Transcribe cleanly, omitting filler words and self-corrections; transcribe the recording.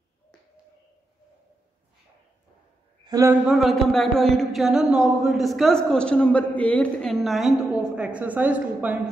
Hello everyone, welcome back to our YouTube channel. Now we will discuss question number 8 and 9 of exercise 2.